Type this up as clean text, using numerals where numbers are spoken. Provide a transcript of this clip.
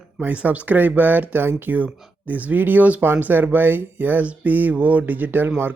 My subscriber, thank you. This video sponsored by SBO Digital Marketing.